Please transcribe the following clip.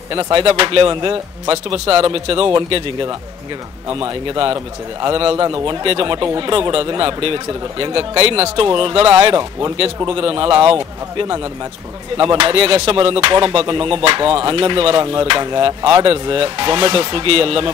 ஏன்னா சைதாப்பேட்டிலே வந்து first ஆரம்பித்ததும் 1 kg இங்கே தான். ஆமாம், இங்கே தான் ஆரம்பிச்சது. அதனால தான் அந்த 1 kg மட்டும் விட்டுறக்கூடாதுன்னு அப்படியே வச்சிருக்கிறோம். எங்கள் கை நஷ்டம் ஒரு ஒரு தடவை ஆகிடும், 1 kg கொடுக்குறதுனால ஆகும். அப்பயும் நாங்கள் அதை மேட்ச் பண்ணுவோம். நம்ம நிறைய கஸ்டமர் வந்து கோடம்பாக்கம், நுங்கம்பாக்கம் அங்கேருந்து வராங்க இருக்காங்க. ஆர்டர்ஸு ஜொமேட்டோ, ஸ்விக்கி எல்லாமே.